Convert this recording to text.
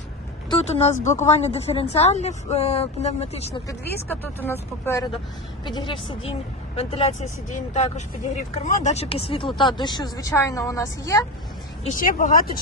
Тут у нас блокування диференціалів, пневматична підвіска, тут у нас попереду підігрів сидінь, вентиляція сидінь, також підігрів керма, датчики світла та дощу, звичайно, у нас є. І ще багато.